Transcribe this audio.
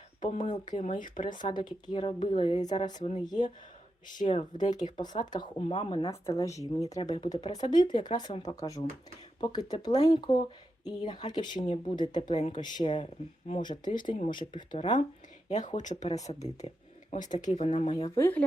Помилки моїх пересадок, які я робила, і зараз вони є ще в деяких посадках у мами на стелажі. Мені треба їх буде пересадити, якраз вам покажу. Поки тепленько, і на Харківщині буде тепленько ще, може, тиждень, може, півтора, я хочу пересадити. Ось такий вона має вигляд.